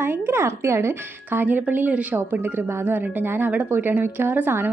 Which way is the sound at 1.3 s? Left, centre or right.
Right.